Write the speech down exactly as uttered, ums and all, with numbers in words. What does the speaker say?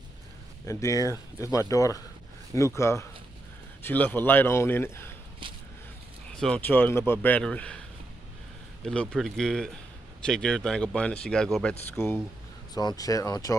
And then this my daughter, new car. She left a light on in it. So I'm charging up her battery. It looked pretty good. Checked everything up on it. She gotta go back to school. So I'm, che- I'm charging.